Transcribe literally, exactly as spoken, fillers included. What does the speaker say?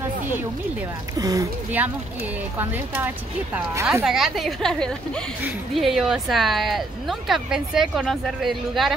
Así humilde, va. Digamos que cuando yo estaba chiquita, va, hasta acá te digo la verdad. Dije yo, o sea, nunca pensé conocer el lugar.